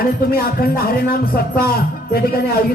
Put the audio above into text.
आणि तुम्ही अखंड हरिनाम सप्ताह त्या ठिकाणी आयोजित.